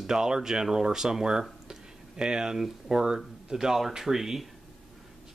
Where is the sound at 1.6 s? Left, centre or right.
Centre.